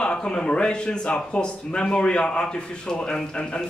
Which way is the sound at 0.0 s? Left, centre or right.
Centre.